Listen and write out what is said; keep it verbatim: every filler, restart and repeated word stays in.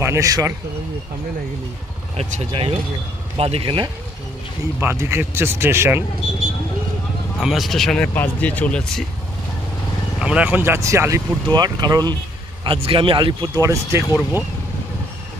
বানেশ্বর। আচ্ছা যাই হোক, বাদিকে না, এই বাদিকে হচ্ছে স্টেশন। আমরা স্টেশনের পাশ দিয়ে চলেছি। আমরা এখন যাচ্ছি আলিপুরদুয়ার, কারণ আজকে আমি আলিপুরদুয়ারে স্টে করব।